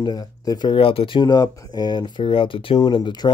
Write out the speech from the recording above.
They figure out the tune-up and figure out the tune and the